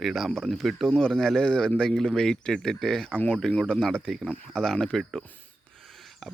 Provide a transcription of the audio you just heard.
ഇടാൻ പറഞ്ഞു. പിട്ടു എന്ന് പറഞ്ഞാൽ എന്തെങ്കിലും വെയിറ്റ് ഇട്ടിട്ട് അങ്ങോട്ടും ഇങ്ങോട്ടും നടത്തിക്കണം, അതാണ് പിട്ടു.